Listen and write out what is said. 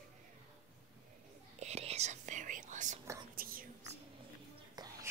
It is a very awesome gun to use. You guys.